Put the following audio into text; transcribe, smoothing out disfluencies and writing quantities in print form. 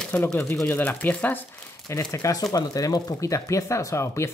Esto es lo que os digo yo de las piezas. En este caso, cuando tenemos poquitas piezas, o sea, piezas.